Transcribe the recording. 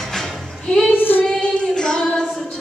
He's swinging lots of.